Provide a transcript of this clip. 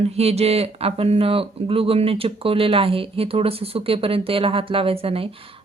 हे जे आपण ग्लूगमने चिपकवलेलं आहे, हे थोडंसं सुकेपर्यंत याला हात लावायचा नाही.